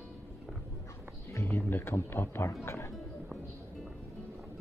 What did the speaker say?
In the Kampa Park.